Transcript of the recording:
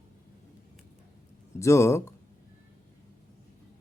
যোগ।